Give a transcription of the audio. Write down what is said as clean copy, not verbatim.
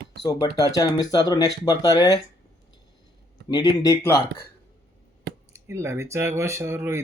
So but Achanak miss ಆದರು. Next ಬರ್ತಾರೆ ನಡೀನ್ D Clarke. ಇಲ್ಲ, ರಿಚಾ ಘೋಷ್ ಅವರು.